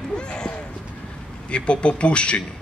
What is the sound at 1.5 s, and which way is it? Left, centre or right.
Speech, left.